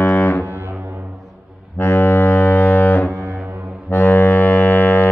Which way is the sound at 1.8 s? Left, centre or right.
Left.